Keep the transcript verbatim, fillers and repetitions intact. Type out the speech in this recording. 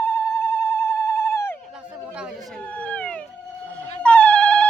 লাস্টে মোটা হয়ে গেছে।